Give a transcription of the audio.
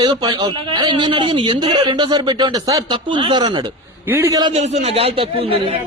ఏదో అరే నేను అడిగాను ఎందుకు రెండోసారి పెట్టావంటే సార్ తక్కువ ఉంది సార్ అన్నాడు. వీడికి ఎలా తెలుసు నా గాలి తక్కువ ఉందని?